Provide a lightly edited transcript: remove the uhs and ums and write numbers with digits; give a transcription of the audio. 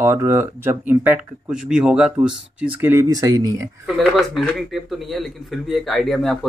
और जब इम्पैक्ट कुछ भी होगा तो उस चीज़ के लिए भी सही नहीं है। तो मेरे पास मेजरिंग टेप तो नहीं है, लेकिन फिर भी एक आइडिया मैं आपको